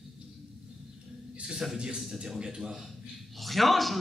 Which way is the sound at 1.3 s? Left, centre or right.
Right.